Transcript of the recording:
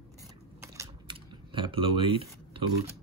Papaloid, Toad.